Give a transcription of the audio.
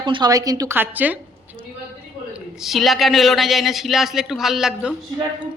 এখন সবাই কিন্তু খাচ্ছে। শিলা কেন এলো না যায় না, শিলা আসলে একটু ভালো লাগতো। শিলার খুব।